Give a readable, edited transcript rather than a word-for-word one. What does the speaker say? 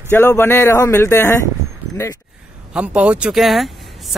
चलो बने रहो, मिलते हैं नेक्स्ट। हम पहुंच चुके हैं।